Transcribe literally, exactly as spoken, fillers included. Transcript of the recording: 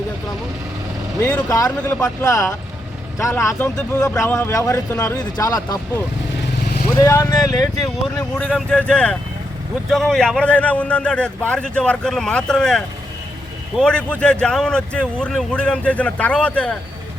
చేస్తున్నాము. మీరు కార్మికుల పట్ల చాలా అసంతృప్తిగా ప్రవ- వ్యవహరిస్తున్నారు. ఇది చాలా తప్పు. ఉదయాన్నే లేచి ఊరిని ఊడిగం చేసే ఉద్యోగం ఎవరిదైనా ఉందంటే అది పారిశుధ్య వర్కర్లు మాత్రమే. కోడి కూసే జామును వచ్చి ఊరిని ఊడిగం చేసిన తర్వాతే.